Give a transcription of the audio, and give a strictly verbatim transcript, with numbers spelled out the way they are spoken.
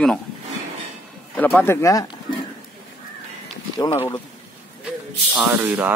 இதில் பார்த்துக்குங்க. எவ்வளோ நேரம் ஓடுது? ஆறு.